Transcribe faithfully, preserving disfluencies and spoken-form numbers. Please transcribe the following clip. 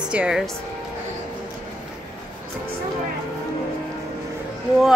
Stairs. Whoa.